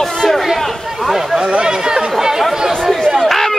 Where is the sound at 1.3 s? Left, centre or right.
Right.